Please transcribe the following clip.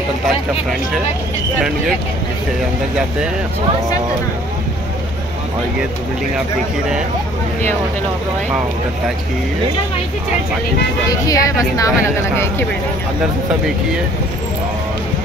Hotel ताज का front है, front gate, इससे अंदर जाते हैं। और ये तो बिल्डिंग आप देख ही रहे हैं, ये होटल ओबरॉय। हाँ, होटल ताज की ही है। बाकी एक ही है, बस नाम अलग अलग है, एक ही बिल्डिंग है। अंदर से सब एक ही है। और।